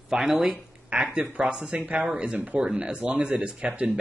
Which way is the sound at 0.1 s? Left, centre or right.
Centre.